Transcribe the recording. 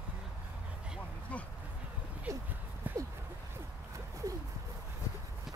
2, 1, let's go.